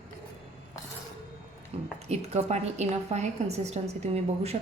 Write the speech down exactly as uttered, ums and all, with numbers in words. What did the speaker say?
इतकं पाणी इनफ आहे. कन्सिस्टन्सी तुम्ही बघू शकता.